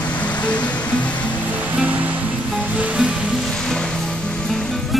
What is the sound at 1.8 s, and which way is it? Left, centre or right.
Music, right.